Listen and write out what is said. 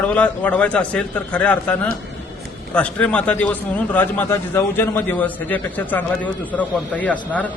वाढवायचा असेल तर खऱ्या अर्थानं राष्ट्रीय माता दिवस म्हणून राजमाता जिजाऊ जन्मदिवस ह्याच्यापेक्षा चांगला दिवस दुसरा कोणताही असणार.